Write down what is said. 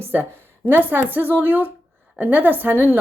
Ne sensiz oluyor ne de seninle.